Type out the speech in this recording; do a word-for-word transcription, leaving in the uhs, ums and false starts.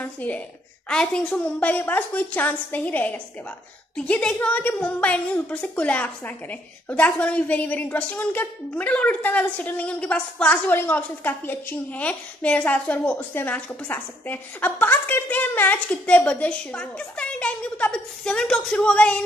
नहीं रहेगा। I think so Mumbai के पास कोई चांस नहीं रहेगा इसके बाद। तो ये देखना होगा कि मुंबई इंडियंस ऊपर से कोलैप्स ना करें। तो that's gonna be very very interesting। उनका मिडल ऑर्डर इतना ज़्यादा सेटल नहीं है, उनके पास fast bowling options काफ़ी अच्छी हैं मेरे हिसाब से, और वो उससे मैच को फंसा सकते हैं। अब बात करते हैं मैच कितने बजे शुरू। पाकिस्तानी टाइम के मुताबिक सेवन क्लॉक शुरू होगा।